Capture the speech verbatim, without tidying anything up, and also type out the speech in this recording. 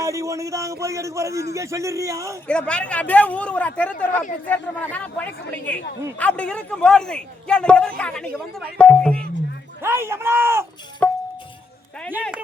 அடி உனக்கு தான் அங்க போய் எடுக்க போறது, நீங்க சொல்லிடுறியா? இத பாருங்க, அப்படியே ஊர் ஊரா தெரு தெருவா பிச்சை எடுத்துட்டு போனா தானே பிழைக்க முடியுங்க. அப்படி இருக்கும்போது என்னை எதற்காக நீங்க வந்து வழிபடுறீங்க? ஏய் யமுனா! இன்று.